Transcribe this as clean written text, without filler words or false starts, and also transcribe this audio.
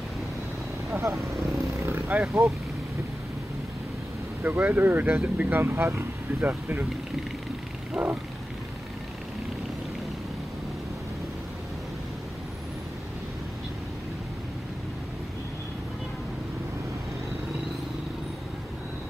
I hope the weather doesn't become hot this afternoon.